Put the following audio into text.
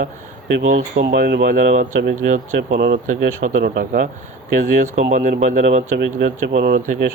People's কোম্পানির ব্রয়লারের বাচ্চা বিক্রি হচ্ছে 15 থেকে 17 টাকা। কেজিএস কোম্পানির ব্রয়লারের বাচ্চা বিক্রি হচ্ছে 15 থেকে।